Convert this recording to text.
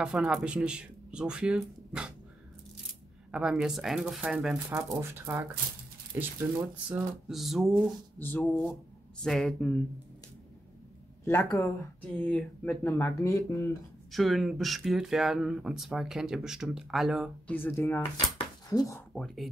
Davon habe ich nicht so viel. Aber mir ist eingefallen beim Farbauftrag, ich benutze so, so selten Lacke, die mit einem Magneten schön bespielt werden. Und zwar kennt ihr bestimmt alle diese Dinger. Huch, oh, ey,